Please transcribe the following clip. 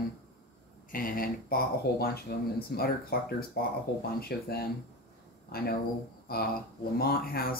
And bought a whole bunch of them, and some other collectors bought a whole bunch of them. I know Lamont has